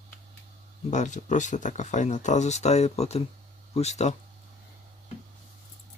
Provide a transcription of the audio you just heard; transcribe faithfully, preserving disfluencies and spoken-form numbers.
Bardzo proste, taka fajna ta zostaje potem pusta.